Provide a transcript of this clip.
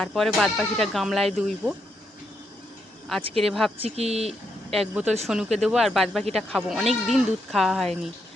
তারপরে বাদ বাকিটা গামলায় দুইব। আজকের ভাবছি কি এক বোতল সোনুকে দেবো আর বাদ বাকিটা খাবো। অনেক দিন দুধ খাওয়া হয়নি।